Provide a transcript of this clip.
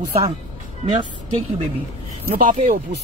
Pou sa. Merci. Thank you, baby. Nou pa peye w pou.